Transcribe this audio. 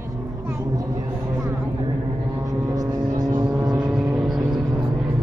The boys began by looking very.